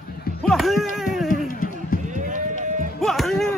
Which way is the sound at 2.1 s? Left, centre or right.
Right.